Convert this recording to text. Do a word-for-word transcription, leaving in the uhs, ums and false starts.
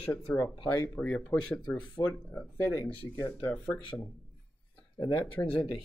It through a pipe or you push it through foot uh, fittings, you get uh, friction, and that turns into